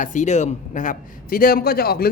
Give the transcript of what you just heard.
สีเดิมนะครับ สีเดิมก็จะออก